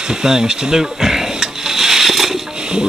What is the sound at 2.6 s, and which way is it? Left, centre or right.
Music, right.